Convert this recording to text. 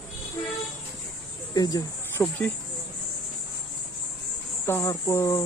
এই যে সবজি, তারপর।